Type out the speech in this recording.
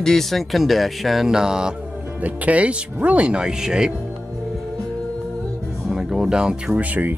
Decent condition. The case, really nice shape. I'm gonna go down through so you